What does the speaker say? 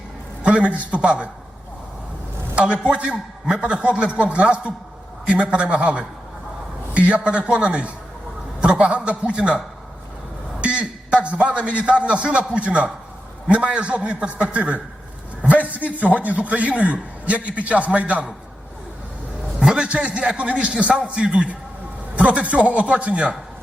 Коли ми відступали. Але потім ми переходили в контрнаступ і ми перемагали. І я переконаний, пропаганда Путіна і так звана мілітарна сила Путіна не має жодної перспективи. Весь світ сьогодні з Україною, як і під час Майдану. Величезні економічні санкції йдуть проти всього оточення.